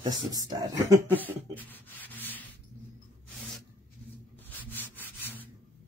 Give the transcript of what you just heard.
This instead.